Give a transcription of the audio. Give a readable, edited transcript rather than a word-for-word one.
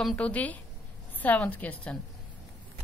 Come to the seventh question.